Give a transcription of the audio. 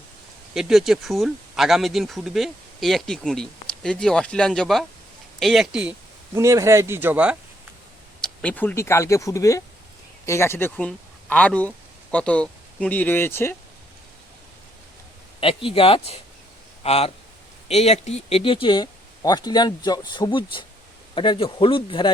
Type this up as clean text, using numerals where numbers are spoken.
এটি হচ্ছে ফুল, আগামী দিন ফুটবে। এই একটি কুঁড়ি, এটি অস্ট্রেলিয়ান জবা। এই একটি পুনে ভ্যারাইটি জবা, এই ফুলটি কালকে ফুটবে। এই গাছে দেখুন আরও কত কুঁড়ি রয়েছে, একই গাছ। আর এই একটি, এটি হচ্ছে অস্ট্রেলিয়ান সবুজ, এটা হচ্ছে হলুদ ভ্যারাইটি।